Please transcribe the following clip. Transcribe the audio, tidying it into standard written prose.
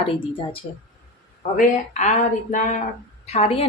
દીધા છે. હવે આ રીતના ઠારીએ.